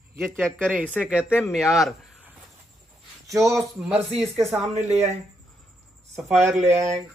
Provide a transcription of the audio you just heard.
ये चेक करें, इसे कहते हैं म्यार। जो मर्जी इसके सामने ले आए, सफायर ले आए।